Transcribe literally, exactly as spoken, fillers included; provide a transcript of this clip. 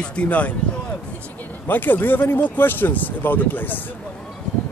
fifty-nine. Michael, do you have any more questions about the place?